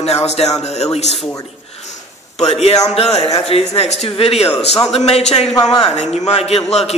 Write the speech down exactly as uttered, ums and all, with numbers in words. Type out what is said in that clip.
Now it's down to at least forty. But yeah, I'm done after these next two videos. Something may change my mind, and you might get lucky.